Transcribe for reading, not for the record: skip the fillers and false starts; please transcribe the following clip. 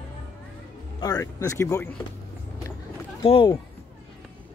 All right, let's keep going. Whoa.